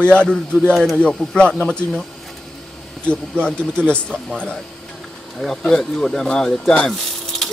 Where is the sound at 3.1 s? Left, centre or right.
Centre.